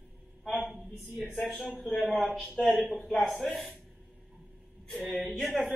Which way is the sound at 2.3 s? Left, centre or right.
Centre.